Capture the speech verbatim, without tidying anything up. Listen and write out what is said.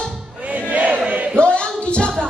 Wenyewe. Roho yangu kichaka.